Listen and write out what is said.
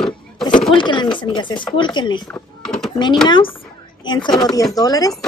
Escúlquenle, mis amigas, escúlquenle. Minnie Mouse en solo 10 dólares.